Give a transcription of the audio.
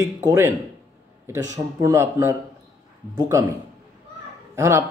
করেন, এটা সম্পূর্ণ আপনার বোকামি। এখন।